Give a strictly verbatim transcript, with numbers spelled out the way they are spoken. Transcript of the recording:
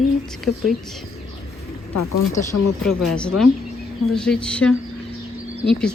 Кипить, кипить. Так, он те, що ми привезли, лежить ще. І пізніше.